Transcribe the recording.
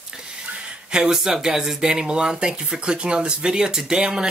Hey, what's up guys? It's Danny Milan. Thank you for clicking on this video. Today I'm going to